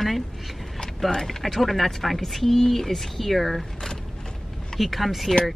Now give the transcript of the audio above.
It. But I told him that's fine because he is here. He comes here.